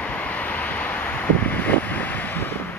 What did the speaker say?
(no speech)